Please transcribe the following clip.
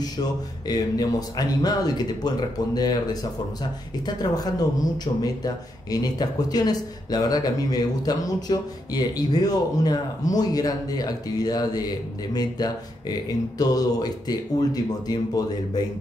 Digamos, animado y que te pueden responder de esa forma. O sea, está trabajando mucho Meta en estas cuestiones. La verdad que a mí me gusta mucho y veo una muy grande actividad de Meta en todo este último tiempo del